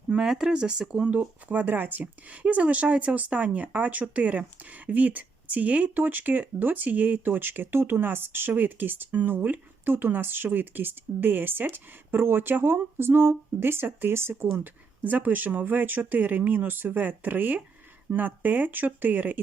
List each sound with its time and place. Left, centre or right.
0.3 s speech: centre
1.1 s speech: right
2.2 s speech: right
7.3 s speech: right
14.6 s speech: right